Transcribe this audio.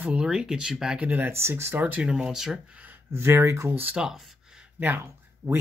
Foolery gets you back into that 6-star tuner monster. Very cool stuff. Now, we